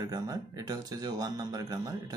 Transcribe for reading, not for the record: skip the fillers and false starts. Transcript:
Grammar, এটা হচ্ছে যে 1 নাম্বার গ্রামার, এটা।